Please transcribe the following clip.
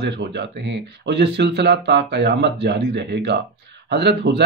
हो जाते हैं और ये सिलसिला ता क़यामत जारी रहेगा। हज़रत।